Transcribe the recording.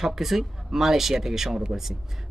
সব কিছুই মালয়েশিয়া থেকে সংগ্রহ করেছি।